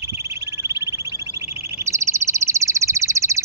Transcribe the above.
(no speech)